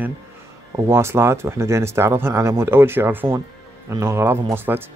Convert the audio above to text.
وواصلات، واحنا جاي نستعرضهن على مود أول شيء يعرفون انه اغراضهم وصلت.